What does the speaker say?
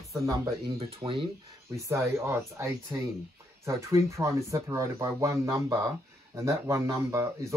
The number in between? We say, oh, it's 18. So a twin prime is separated by one number, and that one number is